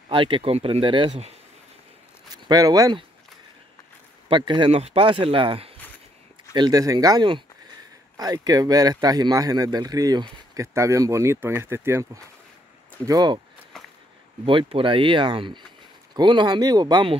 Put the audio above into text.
Hay que comprender eso. Pero bueno, para que se nos pase el desengaño, hay que ver estas imágenes del río, que está bien bonito en este tiempo. Yo voy por ahí con unos amigos, vamos.